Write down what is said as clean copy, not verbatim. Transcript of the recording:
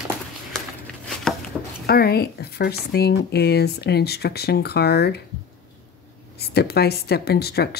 All right, the first thing is an instruction card, step-by-step instructions.